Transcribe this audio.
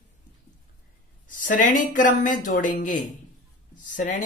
श्रेणी क्रम में जोड़ेंगे, श्रेणी।